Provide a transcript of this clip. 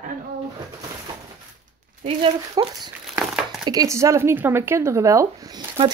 En ook deze heb ik gekocht. Ik eet ze zelf niet, maar mijn kinderen wel. Maar het